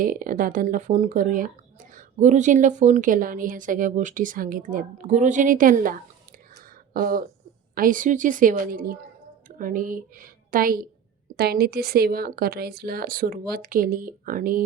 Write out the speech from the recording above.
दादांना फोन करूया. गुरुजींना फोन केला आणि ह्या सगळ्या गोष्टी सांगितल्या. गुरुजींनी त्यांना ICUची सेवा दिली आणि ताईने ती सेवा करायला सुरुवात केली आणि.